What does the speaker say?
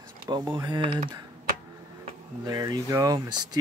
Bubblehead. There you go,